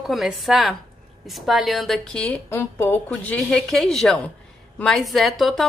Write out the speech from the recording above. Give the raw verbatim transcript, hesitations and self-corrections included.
Vou começar espalhando aqui um pouco de requeijão, mas é totalmente